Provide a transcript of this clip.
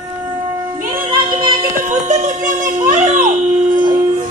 मेरे राज्य में आके तुम मुझसे पूछ रहे हो मैं कौन हूँ?